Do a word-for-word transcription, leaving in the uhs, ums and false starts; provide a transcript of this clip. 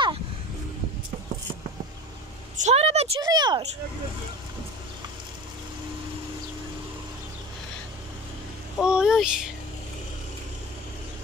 Şu araba çıkıyor. Oy oy.